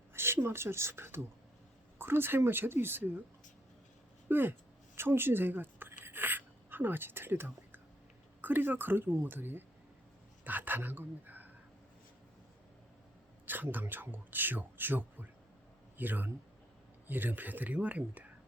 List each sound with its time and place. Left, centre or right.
0.1 s speech: right
4.3 s speech: right
4.9 s a sound: right
8.4 s speech: right
13.4 s speech: right